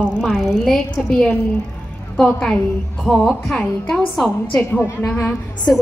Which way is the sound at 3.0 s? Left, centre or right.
Centre.